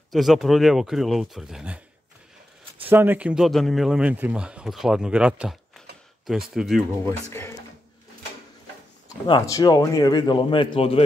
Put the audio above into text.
To je zapravo lijevo krilo utvrde, ne? Sa nekim dodanim elementima od hladnog rata, to jest od jugovojske. Znači, ovo nije vidjelo metlu od